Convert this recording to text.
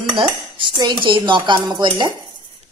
ഒന്ന് സ്ട്രെയിൻ ചെയ്ത് നോക്കാം നമുക്ക് വല്ല.